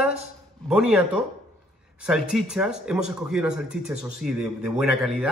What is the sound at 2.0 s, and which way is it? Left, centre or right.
Speech, centre.